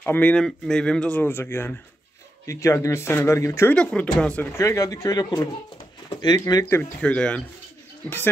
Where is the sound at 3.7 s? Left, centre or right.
Centre.